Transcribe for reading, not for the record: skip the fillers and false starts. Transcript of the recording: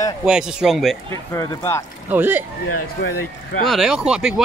Where's the strong bit? A bit further back. Oh, is it? Yeah, it's where they crack. Wow, they are quite big.